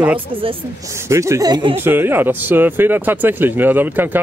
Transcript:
Ausgesessen. Richtig, und ja, das federt tatsächlich. Ne? Damit kann